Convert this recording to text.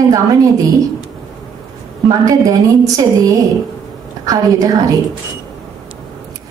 ගමනේදී මට දැනෙච්ච දේ හරියට හරි.